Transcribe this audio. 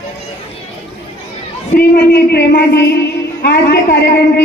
श्रीमती प्रेमा जी आज के कार्यक्रम की।